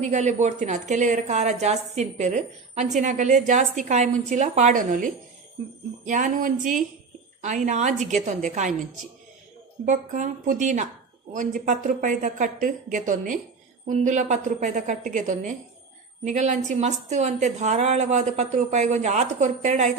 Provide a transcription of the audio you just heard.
ನಿಗಲೆ ಬೋಡ್ತಿನ ಅದು ಕೆಲವರು ಖಾರ ಜಾಸ್ತಿ ತಿನ್ಪೇರು, ಅಂಚಿನಗಲೆ ಜಾಸ್ತಿ ಕಾಯಿ ಮುಂಚಿಲ ಪಾಡನೊಲಿ. ಯಾನು ಒಂಜಿ ಐನ ಆಜಿ ಗೆತೊಂದೆ ಕಾಯಿ ಮುಂಚಿ. ಬೊಕ್ಕ ಪುದೀನ ಒಂಜಿ 10 ರೂಪಾಯಿದ ಕಟ್ಟು ಗೆತೊನ್ನೆ, ಉಂದುಲ 10 ರೂಪಾಯಿದ ಕಟ್ಟು ಗೆತೊನ್ನೆ. ನಿಗಲಂಚಿ ಮಸ್ತ್ ಅಂತೆ ಧಾರಾಳವಾದ 10 ರೂಪಾಯಿಗೆ ಒಂಜಿ ಆತು ಕೊರ್ಪೇಡ ಆಯ್ತು.